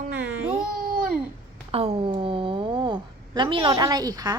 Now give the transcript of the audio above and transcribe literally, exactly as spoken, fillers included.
ตรงไหน นู่น โอ้แล้วมีรถอะไรอีกคะ?